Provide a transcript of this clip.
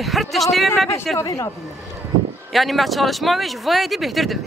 Her tiştê wê me bêhtir dibe. Yani me çalışma wê ji vayê dî bêhtir dibe.